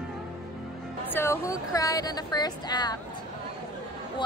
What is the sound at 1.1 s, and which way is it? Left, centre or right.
A woman's voice, centre.